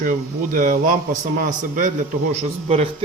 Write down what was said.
Буде лампа сама себе для того, щоб зберегти.